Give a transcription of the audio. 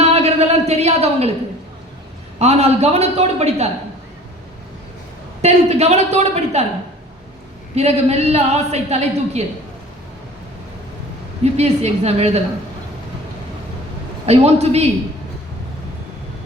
ஆகிறதெல்லாம் தெரியாது அவங்களுக்கு. ஆனால் கவனத்தோடு படித்தார். 10th கவனத்தோடு படித்தார். பிறகு மெல்ல ஆசை தலை தூக்கியது. யூபிஎஸ்சி எக்ஸாம் எழுதலாம், I want to be.